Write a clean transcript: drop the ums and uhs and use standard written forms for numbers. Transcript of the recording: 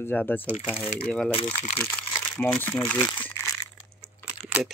ज़्यादा चलता है। ये वाला जैसे कि मॉम्स मैजिक ये।